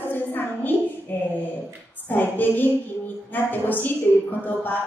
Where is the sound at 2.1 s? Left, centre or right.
Left.